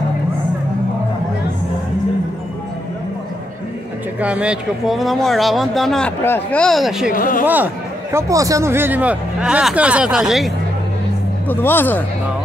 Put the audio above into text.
Antigamente que o povo namorava andando na praça. Ô, Zé Chico, tudo bom? Deixa eu pôr você no vídeo, meu. Como é que tá você tá, gente? Tudo bom, Zé? Não.